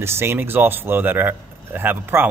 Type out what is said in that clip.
The same exhaust flow that have a problem.